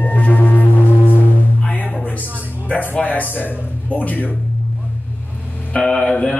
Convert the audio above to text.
I am a racist. That's why I said it. What would you do? Then.